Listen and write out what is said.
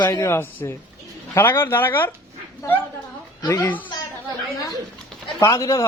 বাইরে আসছে। খাড়া কর, দাঁড়া কর, দেখিস পা দুটো ধর।